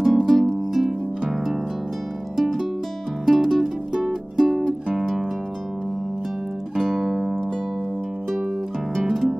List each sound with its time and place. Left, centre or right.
0.0 s music: centre
0.7 s harp: centre
2.3 s music: centre
3.6 s music: centre
6.8 s music: centre